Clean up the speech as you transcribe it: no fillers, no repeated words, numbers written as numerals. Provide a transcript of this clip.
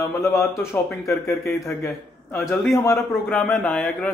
मतलब आज तो शॉपिंग कर करके ही थक गए। जल्दी हमारा प्रोग्राम है नायग्रा